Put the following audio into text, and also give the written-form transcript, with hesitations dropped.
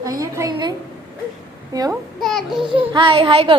અહીંયા ખાઈને ગઈ એવું. હાય હાય કર.